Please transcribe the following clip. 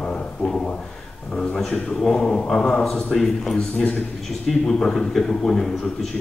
Форума. Значит, она состоит из нескольких частей, будет проходить, как вы поняли, уже в течение